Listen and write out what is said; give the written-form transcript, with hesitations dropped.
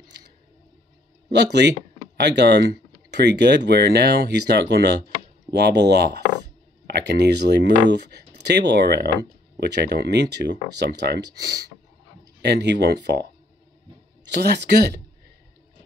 Luckily, I gone pretty good where now he's not going to wobble off. I can easily move the table around, which I don't mean to sometimes, and he won't fall. So that's good.